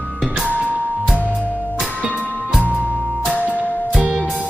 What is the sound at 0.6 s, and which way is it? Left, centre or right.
Music, centre.